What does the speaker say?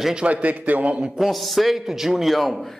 A gente vai ter que ter um conceito de união.